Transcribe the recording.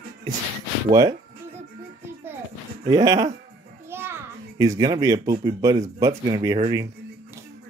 What? He's a poopy butt. Yeah? Yeah. He's gonna be a poopy butt. His butt's gonna be hurting.